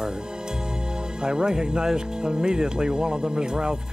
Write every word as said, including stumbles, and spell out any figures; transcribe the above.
I recognized immediately one of them as Ralph.